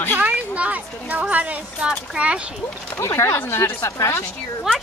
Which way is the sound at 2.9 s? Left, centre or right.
Left.